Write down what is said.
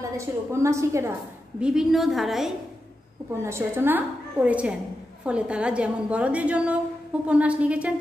বাংলাদেশের ঔপন্যাসিকেরা বিভিন্ন ধারায় উপন্যাস রচনা করেছেন। ফলে তারা যেমন বড়দের জন্য উপন্যাস লিখেছেন,